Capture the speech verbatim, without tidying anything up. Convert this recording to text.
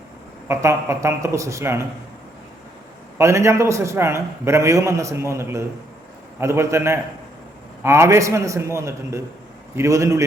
പത്താം പത്താമത്തെ പൊസിഷനിലാണ്. പതിനഞ്ചാമത്തെ പൊസിഷനിലാണ് ഭ്രമയുഗം എന്ന സിനിമ വന്നിട്ടുള്ളത്. അതുപോലെ തന്നെ ആവേശം എന്ന സിനിമ വന്നിട്ടുണ്ട് ഇരുപതിന്റെ ഉള്ളിൽ.